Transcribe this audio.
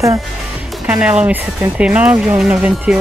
Canela 1,79, 1,98.